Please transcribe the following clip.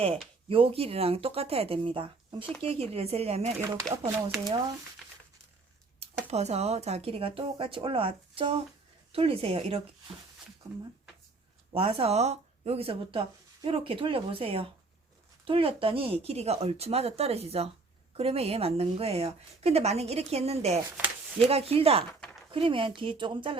요 길이랑 똑같아야 됩니다. 그럼 쉽게 길이를 재려면 이렇게 엎어 놓으세요. 엎어서 자, 길이가 똑같이 올라왔죠? 돌리세요. 이렇게, 잠깐만, 와서 여기서부터 이렇게 돌려보세요. 돌렸더니 길이가 얼추 맞아 떨어지죠? 그러면 얘 맞는 거예요. 근데 만약 이렇게 했는데 얘가 길다 그러면 뒤에 조금 잘라.